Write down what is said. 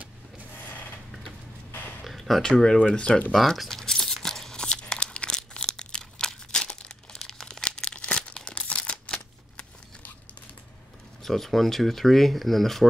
Not too right away to start the box. So it's 1, 2, 3, and then the fourth.